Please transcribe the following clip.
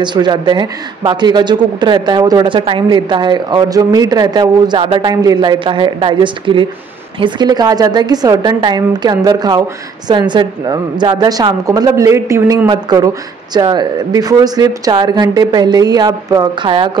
हो जाते हैं। बाकी का जो कुक्ड रहता है वो थोड़ा सा टाइम लेता है और जो मीट रहता है वो ज़्यादा टाइम ले लेता है डाइजेस्ट के लिए। इसके लिए कहा जाता है कि सर्टन टाइम के अंदर खाओ, सनसेट ज़्यादा शाम को, मतलब लेट इवनिंग मत करो। बिफोर स्लीप 4 घंटे पहले ही आप खाया करो।